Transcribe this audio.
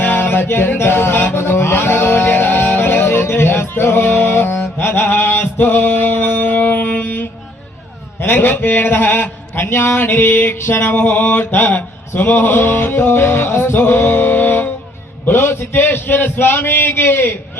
అత్యంత ఆనుకూల్యత తదాస్తు. తదంగత్వేన కన్యా నిరీక్షణ ముహూర్త సుముహూర్తో అస్తు. బోలో సిద్ధేశ్వర స్వామికి.